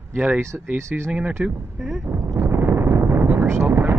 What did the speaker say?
You had Ace seasoning in there too? Mm-hmm. Over salt, pepper.